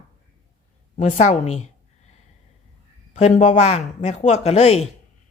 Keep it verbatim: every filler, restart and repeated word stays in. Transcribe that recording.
มื้อเช้านี่ เพิ่นบ่ว่าง แม่ครัวก็เลย